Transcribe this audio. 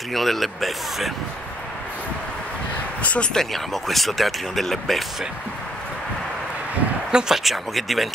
Teatrino delle Beffe. Sosteniamo questo teatrino delle beffe. Non facciamo che diventa